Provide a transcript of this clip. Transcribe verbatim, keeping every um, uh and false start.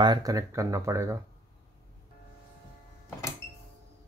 Wire connect करना पड़ेगा।